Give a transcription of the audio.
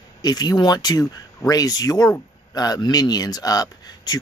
If you want to raise your minions up to